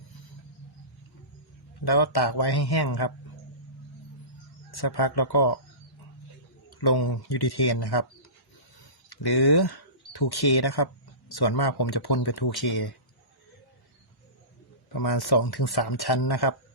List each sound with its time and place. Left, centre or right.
1.8 s speech: left
4.7 s speech: left
6.7 s speech: left
9.0 s speech: left
14.9 s speech: left